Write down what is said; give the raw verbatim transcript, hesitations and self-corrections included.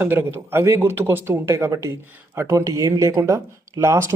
దొరకదు, అవే గుర్తుకొస్తూ ఉంటాయి. కాబట్టి అటువంటి ఏం లేకుండా లాస్ట్.